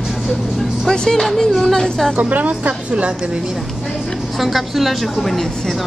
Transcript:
Pues sí, lo mismo, una de esas. Compramos cápsulas de bebida. Son cápsulas rejuvenecedoras.